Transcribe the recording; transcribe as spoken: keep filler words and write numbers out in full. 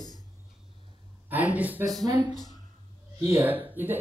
And displacement here is the